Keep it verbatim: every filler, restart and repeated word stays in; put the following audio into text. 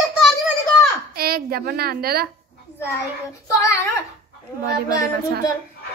एक झापड नहान्दैन। बढी बढी छ।